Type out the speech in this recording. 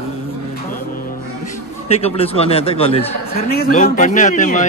ये कपड़े सुखाने आते हैं कॉलेज, लोग पढ़ने आते हैं।